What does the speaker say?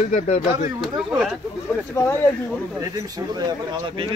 De berbat etti. Bana geldi. Dedim şurada yapın. Allah beni.